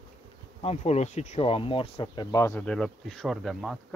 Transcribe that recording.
Am folosit și o amorsă pe bază de lăptișor de matcă.